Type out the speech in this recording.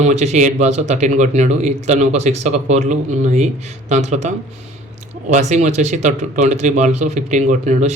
వచ్చేసి 8 బాల్స్ 13 కొట్టినాడు. ఇతను ఒక 6 ఒక 4లు ఉన్నాయి. దాని తర్వాత వసీం వచ్చేసి 23 బాల్స్ 15 కొట్టినాడు.